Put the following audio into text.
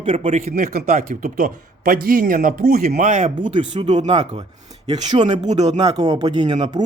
Опір перехідних контактів. Тобто падіння напруги має бути всюди однакове. Якщо не буде однакового падіння напруги,